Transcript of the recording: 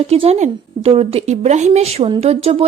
কি জানেন? দরুদ ইব্রাহিমের সৌন্দর্য।